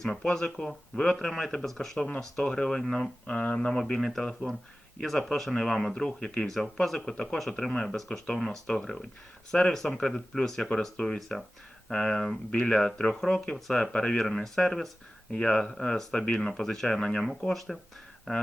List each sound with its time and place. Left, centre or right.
0.0 s speech: centre
3.2 s speech: left
3.7 s speech: centre
13.9 s speech: centre